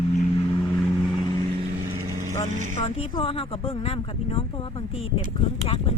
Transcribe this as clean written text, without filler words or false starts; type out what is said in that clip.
ตอนที่พ่อเฮากับเบิ้งน้ำค่ะพี่น้องเพราะว่าบางทีแบบเครื่องจักรเพิ่น